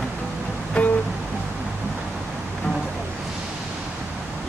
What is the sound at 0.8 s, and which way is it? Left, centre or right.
Music, left.